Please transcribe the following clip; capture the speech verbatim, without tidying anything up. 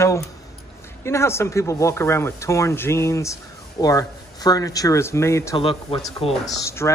So, you know how some people walk around with torn jeans, or furniture is made to look what's called stressed?